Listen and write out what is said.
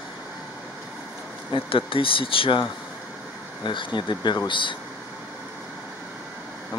Это 1000... Эх, не доберусь.